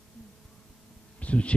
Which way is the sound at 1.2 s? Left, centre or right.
Left.